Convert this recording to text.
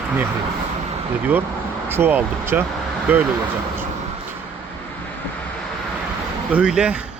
Nehri ne diyor? Çoğaldıkça böyle olacaktır. Öyle.